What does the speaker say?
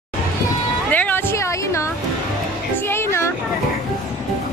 There, oh, Chi, ayun oh. Chi, ayun oh.